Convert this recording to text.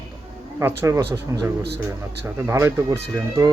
5-6 বছর সংসার করছিলেন। আচ্ছা, তো ভালোই তো করছিলেন। তো।